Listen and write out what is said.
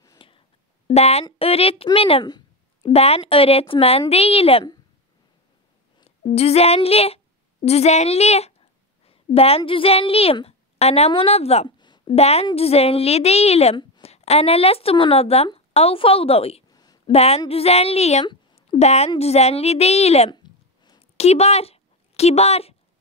Ben öğretmenim. Ben öğretmen değilim. Düzenli, düzenli. Ben düzenliyim. أنا منظم. Ben düzenli değilim. أنا لست منظم أو فوضوي. Ben düzenliyim. Ben düzenli değilim. Kibar, kibar.